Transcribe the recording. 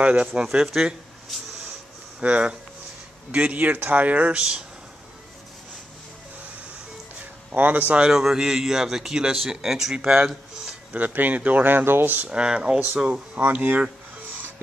F-150. Goodyear tires. On the side over here you have the keyless entry pad with the painted door handles, and also on here